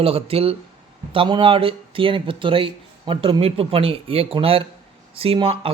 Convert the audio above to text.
அலுவலகத்தில் தமிழ்நாடு தீயணைப்புத்துறை மற்றும் மீட்புப் பணி இயக்குனர் சீமா.